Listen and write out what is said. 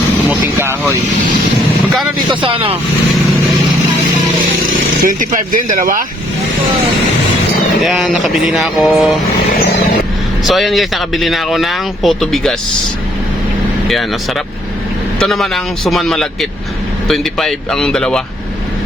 Kamuting kahoy. Magkano dito sa ano? 25 din, dalawa? Ayan, nakabili na ako. So ayan guys, nakabili na ako ng puto bigas. Ayan, ang sarap. Ito naman ang suman malagkit. 25 ang dalawa.